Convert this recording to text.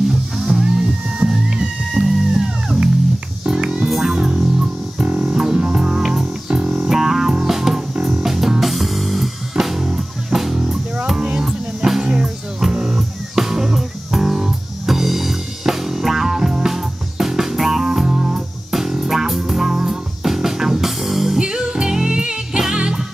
They're all dancing in their chairs over there. You ain't got.